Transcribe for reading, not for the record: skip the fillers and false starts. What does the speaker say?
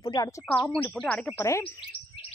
போட்டு அடைச்சி காம்பவுண்டு போட்டு அடைக்க போகிறேன்.